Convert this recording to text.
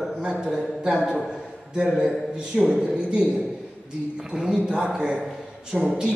Mettere dentro delle visioni, delle idee di comunità che sono tipiche.